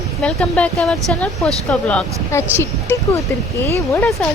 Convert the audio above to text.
Welcome back our channel Poshika vlogs. నా చిట్టి కూతురికి మూడో.